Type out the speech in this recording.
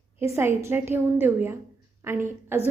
हे साईडला ठेवून देऊया आणि अजून.